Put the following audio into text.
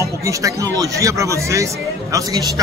Um pouquinho de tecnologia para vocês. É o seguinte,